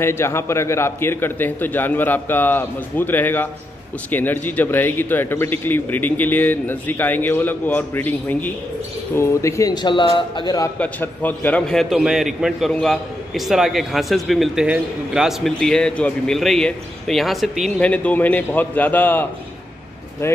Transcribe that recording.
है जहाँ पर अगर आप केयर करते हैं तो जानवर आपका मजबूत रहेगा, उसकी एनर्जी जब रहेगी तो ऑटोमेटिकली ब्रीडिंग के लिए नज़दीक आएंगे वो लोग और ब्रीडिंग होंगी। तो देखिए इंशाल्लाह अगर आपका छत बहुत गर्म है तो मैं रिकमेंड करूँगा इस तरह के घासेस भी मिलते हैं, ग्रास मिलती है जो अभी मिल रही है, तो यहाँ से 3 महीने 2 महीने बहुत ज़्यादा।